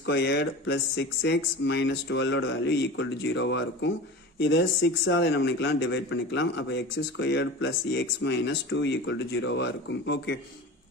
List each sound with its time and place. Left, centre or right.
0.0 s a man's voice: left